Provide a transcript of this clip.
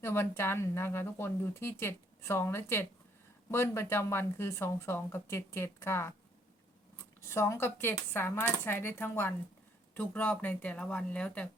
ในวันจันทร์นะคะ ทุกคนอยู่ที่ 7 2 และ 7 เบิ้ลประจำวันคือ 2 2 กับ 7 7 ค่ะ 2 กับ 7 สามารถใช้ได้ทั้งวันทุกรอบในแต่ละวันแล้วแต่